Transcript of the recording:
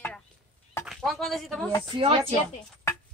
¿Cuánto necesitamos? 18. 7.